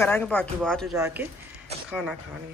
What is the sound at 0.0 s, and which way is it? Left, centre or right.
Speech, centre.